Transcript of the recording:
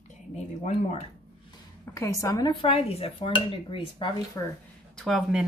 Okay, maybe one more. Okay, so I'm going to fry these at 400 degrees, probably for 12 minutes.